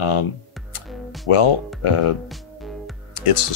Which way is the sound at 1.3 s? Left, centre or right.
Left.